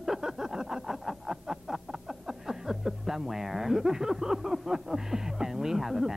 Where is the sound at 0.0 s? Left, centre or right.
Centre.